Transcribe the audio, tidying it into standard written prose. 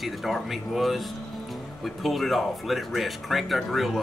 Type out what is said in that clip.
See the dark meat was? We pulled it off, let it rest, cranked our grill